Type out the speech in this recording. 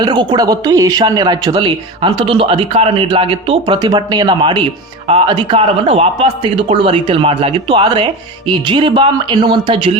ಎಲ್ರಿಗೂ ಕೂಡ ಗೊತ್ತು, ಈಶಾನ್ಯ ರಾಜ್ಯದಲ್ಲಿ ಅಂಥದ್ದೊಂದು ಅಧಿಕಾರ ನೀಡಲಾಗಿತ್ತು. ಪ್ರತಿಭಟನೆಯನ್ನ ಮಾಡಿ ಆ ಅಧಿಕಾರವನ್ನು ವಾಪಸ್ ತೆಗೆದುಕೊಳ್ಳುವ ರೀತಿಯಲ್ಲಿ ಮಾಡಲಾಗಿತ್ತು. ಆದರೆ ಈ ಜಿರಿಬಾಮ್ ಎನ್ನುವಂಥ ಜಿಲ್ಲೆ.